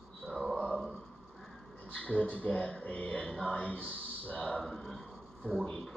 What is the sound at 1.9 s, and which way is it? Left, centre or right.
Speech, left.